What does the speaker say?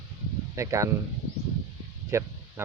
ในการ เช็ดน้